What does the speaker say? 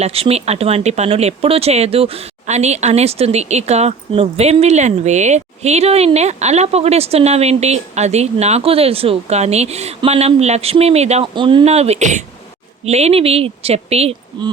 లక్ష్మి అటువంటి పనులు ఎప్పుడూ చేయదు అని అనేస్తుంది. ఇక నువ్వేం విలన్వే, హీరోయిన్నే అలా పొగిడేస్తున్నావేంటి? అది నాకు తెలుసు, కానీ మనం లక్ష్మి మీద ఉన్నవి లేనివి చెప్పి.